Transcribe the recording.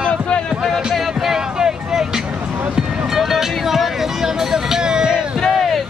Suena, ok. Como dice, en 3,